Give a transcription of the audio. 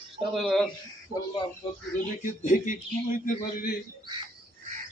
সারা রাত আল্লাহ আপনার দূরে রেখে দেখে ঘুমাইতে পারিনি।